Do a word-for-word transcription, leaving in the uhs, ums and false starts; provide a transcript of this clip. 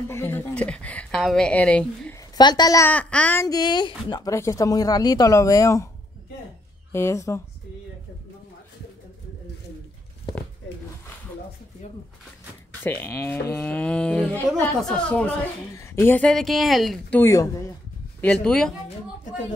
A ver, eh. Falta la Angie. No, pero es que está muy ralito, lo veo. ¿Qué? Eso. Sí, es que es normal, el, el, el, el, el volado está tierno. Sí. Pero el otro no está sazón, sazón. ¿Y ese de quién es el tuyo? El de ella. ¿Y el tuyo? Este es de